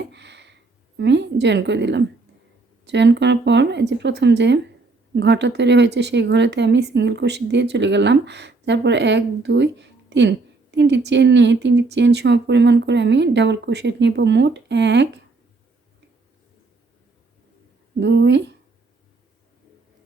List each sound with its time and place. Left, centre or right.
0.1 s a sound: right
0.9 s speech: right
18.0 s speech: right